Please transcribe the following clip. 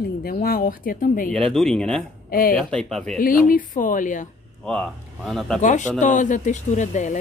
Linda, é uma órtea também. E ela é durinha, né? É. Aperta aí pra ver. Limifolia. Ó, a Ana tá apertando. Gostosa a textura dela.